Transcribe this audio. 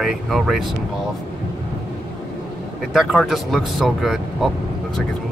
No race involved. That car just looks so good. Oh, looks like it's moving.